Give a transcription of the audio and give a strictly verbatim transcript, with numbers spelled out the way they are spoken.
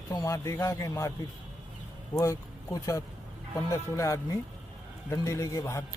तो वहाँ देखा कि मारपीट वो कुछ पंद्रह सोलह आदमी डंडे लेके भाग।